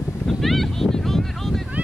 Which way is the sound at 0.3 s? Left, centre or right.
Centre.